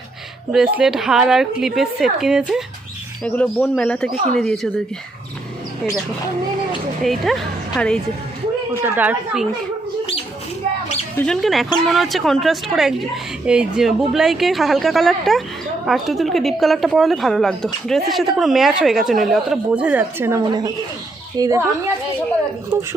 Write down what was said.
Bracelet, হার আর ক্লিপের set কিনেছে। এগুলো বোন মেলা থেকে কিনে দিয়েছে ওদেরকে। এই দেখো এইটা আর এই যে ওটা ডার্ক পিঙ্ক। দুজনকে না এখন মনে হচ্ছে কন্ট্রাস্ট করে এই যে বুবলাইকে হালকা কালারটা আর তুতুলকে ডিপ কালারটা পরালে ভালো লাগতো। ড্রেসের সাথে পুরো ম্যাচ হয়ে গেছে, নইলে অতটা বোঝা যাচ্ছে না মনে হয়। এই দেখো খুব।